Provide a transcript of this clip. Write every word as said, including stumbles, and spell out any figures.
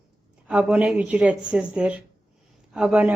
Abone ücretsizdir. Abone.